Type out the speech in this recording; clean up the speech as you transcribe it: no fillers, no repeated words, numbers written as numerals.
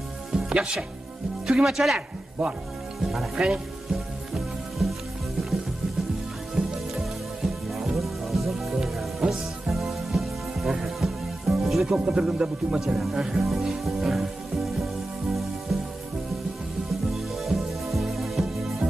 Yaxshi. Tugmachalar bor. Mana qani. Hozir ko'ramiz. Juda ko'p qidirdim-da bu tugmachalarni.